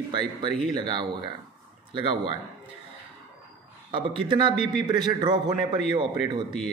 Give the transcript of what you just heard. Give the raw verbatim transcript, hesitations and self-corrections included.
Pipe पर ही लगा होगा लगा हुआ है। अब कितना BP pressure drop होने पर ये ऑपरेट होती है?